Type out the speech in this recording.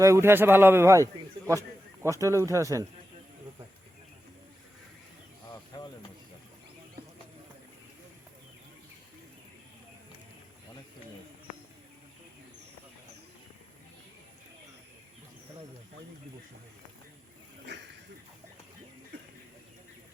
ভাই উঠে আসা ভালো হবে ভাই, কষ্ট হলে উঠে আসেন।